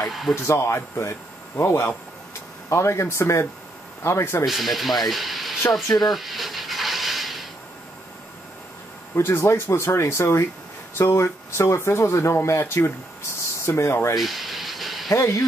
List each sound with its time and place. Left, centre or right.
0.1 s speech: centre
0.4 s speech: left
4.5 s speech: centre
6.0 s a sound: centre
9.1 s speech: left
14.1 s a sound: centre
15.1 s speech: left